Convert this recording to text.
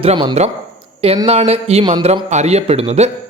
മന്ത്രം എന്നാണ് ഈ മന്ത്രം അറിയപ്പെടുന്നത്.